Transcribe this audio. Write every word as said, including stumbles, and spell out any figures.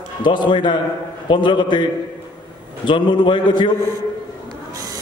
दस महिना पन्ध्र गते जन्मनु भएको थियो।